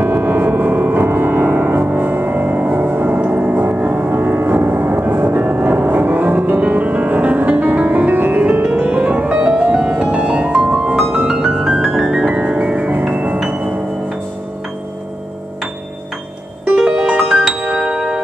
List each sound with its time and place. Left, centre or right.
0.0 s gong: right
1.0 s music: right
3.3 s gong: right
6.6 s music: right; by 12.3 s centre
12.3 s music: right
16.8 s music: centre
17.9 s wind chime: centre